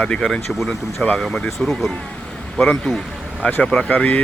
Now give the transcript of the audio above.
अधिकाऱ्यांशी बोलून तुमच्या भागामध्ये सुरू करू. परंतु अशा प्रकारे.